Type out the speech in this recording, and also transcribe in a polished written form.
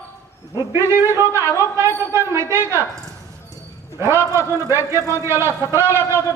बुद्धिजीवी लोक आरोप काय करतात माहितीये का? घरापासून बँकेपर्यंत याला 17 लाखाचं.